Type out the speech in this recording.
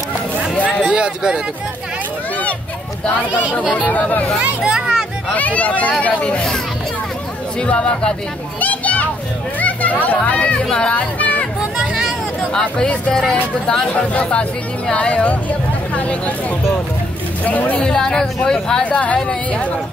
ये अजगर है देखो। दान कर दो भोले बाबा का। आज शिवरात्रि का दिन है, शिव बाबा का दिन। चढ़ा दीजिए महाराज। आप ही कह रहे हैं कुछ दान कर दो, काशी जी में आए हो। मूड़ी हिलाने से कोई फायदा है नहीं।